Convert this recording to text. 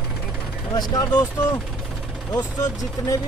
नमस्कार दोस्तों जितने भी।